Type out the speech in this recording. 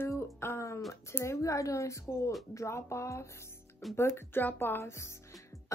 Today we are doing school drop-offs, book drop-offs.